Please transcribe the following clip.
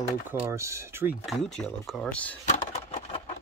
Yellow cars, three good yellow cars.